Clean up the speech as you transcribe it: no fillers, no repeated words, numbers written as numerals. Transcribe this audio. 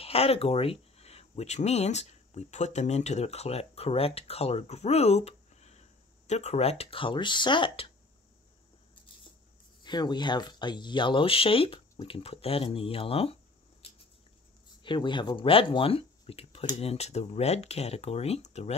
category, which means we put them into their correct color group, their correct color set. Here we have a yellow shape. We can put that in the yellow. Here we have a red one. We could put it into the red category, the red.